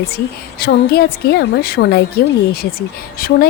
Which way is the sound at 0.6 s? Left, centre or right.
Left.